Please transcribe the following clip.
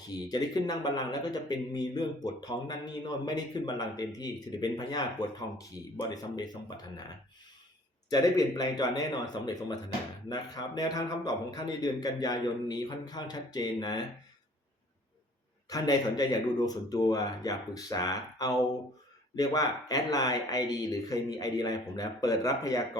ขี่จะได้ขึ้นนั่งบัลลังก์แล้วก็จะเป็นมีเรื่องปวดท้องนั่นนี่โน่นไม่ได้ขึ้นบัลลังก์เต็มที่ถือเป็นพญาปวดท้องขี่บ่ได้สำเร็จสมปรารถนา จะได้เปลี่ยนแปลงจอแน่นอนสำเร็จสมปรารถนานะครับ แนวทางคำตอบของท่านในเดือนกันยายนนี้ค่อนข้างชัดเจนนะ ท่านใดสนใจอยากดูดวงส่วนตัว อยากปรึกษาเอาเรียกว่า add ไลน์ ID หรือเคยมี ID ไลน์ผมแล้ว เปิดรับพยาก